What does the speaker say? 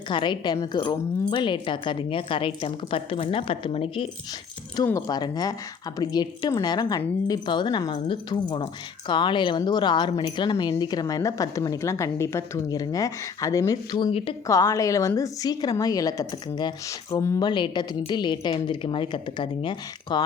Correct டைமுக்கு, ரொம்ப late ஆக்காதீங்க. Correct டைமுக்கு 10 மணினா 10 மணிக்கு தூங்க பாருங்கள். அப்படி 8 மணி நேரம் கண்டிப்பாவது நம்ம வந்து தூங்கணும். காலையில் வந்து ஒரு 6 மணிக்கெலாம் நம்ம எந்திரிக்கிற மாதிரி இருந்தால் 10 மணிக்கெலாம் கண்டிப்பாக தூங்கிடுங்க. அதேமாரி தூங்கிட்டு காலையில் வந்து சீக்கிரமாக எழ கற்றுக்குங்க. ரொம்ப லேட்டாக தூங்கிட்டு லேட்டாக எழுந்திரிக்கிற மாதிரி கற்றுக்காதீங்க.